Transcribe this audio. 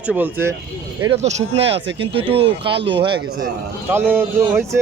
বলছে এটা তো শুকনায় আছে, কিন্তু একটু কালো হয়ে গেছে, কালো হয়েছে।